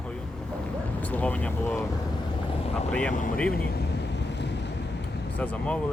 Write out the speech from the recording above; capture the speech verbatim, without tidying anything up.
Обслуговування було на приємному рівні. Все замовили.